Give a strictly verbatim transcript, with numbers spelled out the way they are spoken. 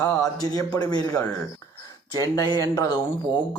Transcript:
ஆச்சரியப்படுவீர்கள். சென்னை என்றதும் போக்கு.